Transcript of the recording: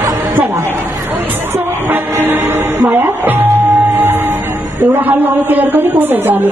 चला माया, एवढा हळूहळू केल्यावर कधी पोहोचायचं आम्ही?